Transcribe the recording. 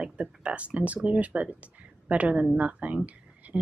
like the best insulators, but it's better than nothing.